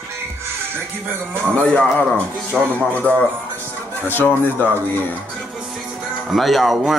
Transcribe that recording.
I know y'all, hold on. Show the mama dog and show him this dog again. I know y'all